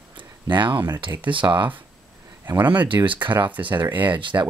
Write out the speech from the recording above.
Now I'm going to take this off, and what I'm going to do is cut off this other edge. That